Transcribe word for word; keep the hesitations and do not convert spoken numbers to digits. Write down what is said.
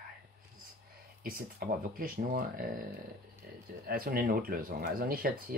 Das ist jetzt aber wirklich nur äh, also eine Notlösung. Also nicht jetzt hier.